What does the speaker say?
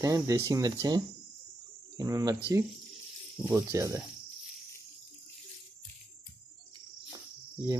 हैं देसी मिर्चें, इनमें मिर्ची बहुत ज़्यादा है। ये।